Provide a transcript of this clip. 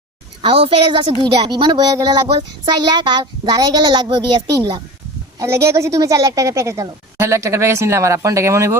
আর ও package আছে দুইটা, বিমানে বয়ে গেলে লাগবো 4 লাখ, আর দাঁড়ায় গেলে লাগবো গিয়ে 3 লাখ। এর লেগে কইছি তুমি 4 লাখ টাকা প্যাকেজ দিলো। 4 লাখ টাকার প্যাকেজ নিলে আমার আপনটা কেমন হইব?